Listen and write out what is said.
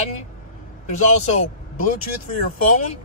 There's also Bluetooth for your phone.